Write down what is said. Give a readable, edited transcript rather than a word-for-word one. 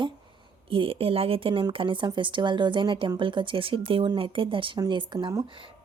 ఎలాగైతే మేము కనీసం ఫెస్టివల్ రోజైనా టెంపుల్కి వచ్చేసి దేవుణ్ణి అయితే దర్శనం చేసుకున్నాము.